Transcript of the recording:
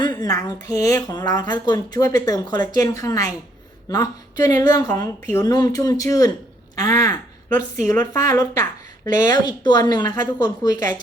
หนังเทของเรานะคะทุกคนช่วยไปเติมคอลลาเจนข้างในเนาะช่วยในเรื่องของผิวนุ่มชุ่มชื่น ลดสิวลดฝ้าลดกระแล้วอีกตัวหนึ่งนะคะ ทุกคนคุยไก่